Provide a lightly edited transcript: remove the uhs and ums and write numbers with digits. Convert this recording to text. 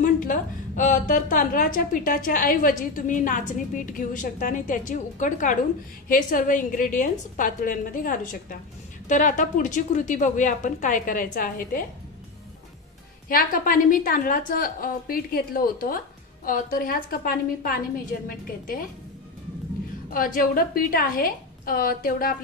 म्हटलं तर तांदळाच्या पिठाच्या ऐवजी तुम्ही नाचणी पीठ घेऊ शकता आणि त्याची उकड काढून हे सर्व इंग्रेडियंट्स पातोळ्यांमध्ये घालू शकता. तर आता पुढची कृती बघूया आपण काय करायचं आहे ते. ह्या कपाने मी तांदळाचं पीठ घेतलं होतं, तर ह्याच कपाने मी पाणी मेजरमेंट घेते. जेवढं पीठ आहे तेवढं.